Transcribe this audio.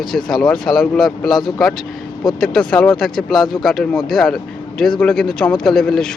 হচ্ছে সালোয়ার, সালোয়ারগুলো প্লাজো কাট, প্রত্যেকটা সালোয়ার থাকছে প্লাজো কাটের মধ্যে। আর ড্রেসগুলো কিন্তু চমৎকার লেভেলের।